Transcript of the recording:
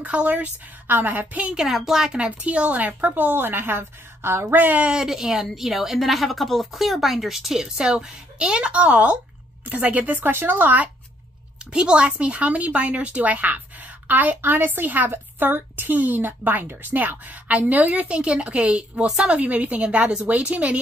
Colors. I have pink and I have black and I have teal and I have purple and I have red and, you know, and then I have a couple of clear binders too. So in all, because I get this question a lot, people ask me, how many binders do I have? I honestly have 13 binders. Now, I know you're thinking, okay, well, some of you may be thinking that is way too many.